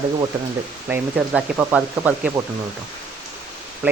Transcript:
കടുക് പൊട്ടുന്നുണ്ട്. ഫ്ലെയിം ചെറുതാക്കിയപ്പോൾ പതുക്കെ പതുക്കെ പൊട്ടുന്നുള്ളൂ കേട്ടോ.